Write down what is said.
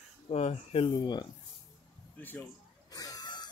For helvede, mand. Det er sjovt.